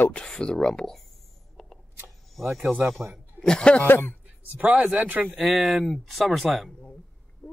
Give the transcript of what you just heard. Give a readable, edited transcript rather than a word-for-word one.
Out for the Rumble. Well, that kills that plan. Surprise entrant in SummerSlam.